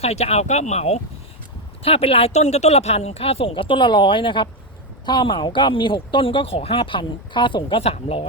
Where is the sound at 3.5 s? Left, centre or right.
Left.